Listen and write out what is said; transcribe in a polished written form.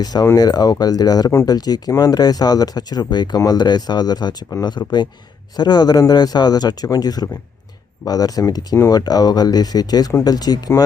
सावनेर आवक आलेली 1500 क्विंटलची, किमान दर आहे 6700 रुपये, कमाल दर आहे 6750 रुपये, सर्वसाधारण दर आहे 6725 रुपये. बाजार समिती किनवट आवक आलेली 46 क्विंटलची, किमान.